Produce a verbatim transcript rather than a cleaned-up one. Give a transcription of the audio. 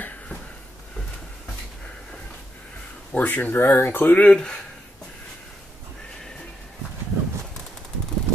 Washer and dryer included.